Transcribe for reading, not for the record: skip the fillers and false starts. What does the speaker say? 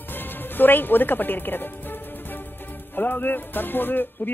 துறை ஒதுக்கப்பட்டிருக்கிறது? அதாவது தற்போது புதிய